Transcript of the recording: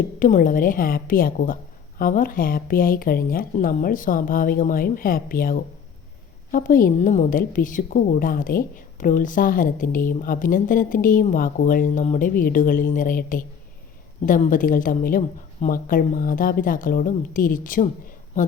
ചുറ്റുമുള്ളവരെ ഹാപ്പിയാക്കുക. അവർ ഹാപ്പിയായി കഴിഞ്ഞാൽ നമ്മൾ സ്വാഭാവികമായും ഹാപ്പിയാകും. അപ്പോൾ ഇന്നു മുതൽ പിശുക്കു കൂടാതെ പ്രോത്സാഹനത്തിന്റെയും അഭിനന്ദനത്തിന്റെയും വാക്കുകൾ നമ്മുടെ വീടുകളിൽ നിറയട്ടെ. ദമ്പതികൾ തമ്മിലും മക്കൾ മാതാപിതാക്കളോടും തിരിച്ചും.